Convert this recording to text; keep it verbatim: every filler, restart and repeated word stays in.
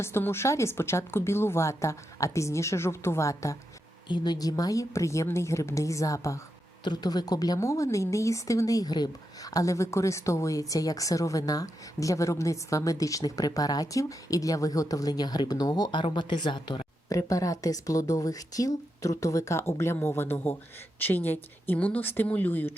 Шарі спочатку білувата, а пізніше жовтувата. Іноді має приємний грибний запах. Трутовик облямований – неїстивний гриб, але використовується як сировина для виробництва медичних препаратів і для виготовлення грибного ароматизатора. Препарати з плодових тіл трутовика облямованого чинять імуностимулюючу.